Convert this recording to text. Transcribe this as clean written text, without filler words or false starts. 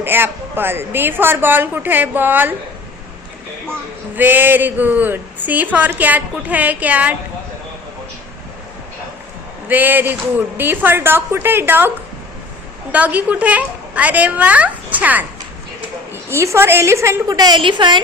Apple. B for ball कुठे आहे? Ball. Very good. C for cat कुठे आहे? Cat. Very good. D for dog कुठे आहे? डॉग. डॉगी कुठे आहे? अरे वा, छान. E for elephant कुठे आहे? एलिफंट.